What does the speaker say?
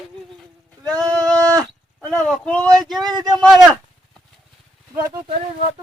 લે, અને વખોળવાય કેવી રીતે મારે? વાતો કરી વાતો.